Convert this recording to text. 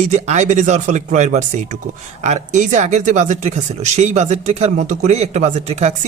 এই যে আয় বেড়ে যাওয়ার ফলে ক্রয়ের বাড়ছে এইটুকু। আর এই যে আগের যে বাজেট রেখা ছিল সেই বাজেট রেখার মতো করেই একটা বাজেট রেখা আঁকছি।